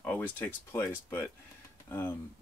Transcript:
always takes place, but